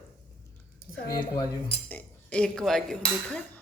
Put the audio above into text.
1 વાગ્યું. 1 વાગ્યો દેખાય.